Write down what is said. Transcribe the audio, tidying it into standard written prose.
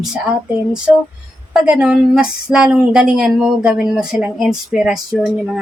Sa atin. So, pag ganun, mas lalong galingan mo, gawin mo silang inspirasyon, yung mga